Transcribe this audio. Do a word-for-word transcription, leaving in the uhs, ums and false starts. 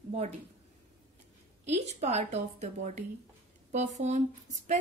Body. Each part of the body performs